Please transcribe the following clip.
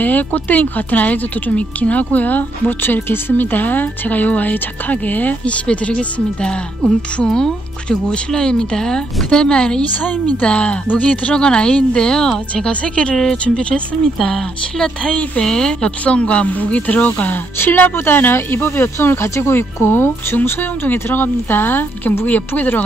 꽃대인 것 같은 아이들도 좀 있긴 하고요. 모초 이렇게 있습니다. 제가 이 아이 착하게 20에 드리겠습니다. 움풍 그리고 신라입니다. 그 다음에 아이는 이사입니다. 무기 들어간 아이인데요. 제가 3개를 준비를 했습니다. 신라 타입의 엽성과 무기 들어간, 신라보다는 이법의 엽성을 가지고 있고 중소형종에 들어갑니다. 이렇게 무기 예쁘게 들어가.